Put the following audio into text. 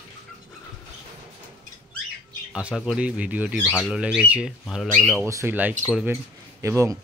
আশা করি ভিডিওটি ভালো লেগেছে। ভালো লাগলে অবশ্যই লাইক করবেন এবং।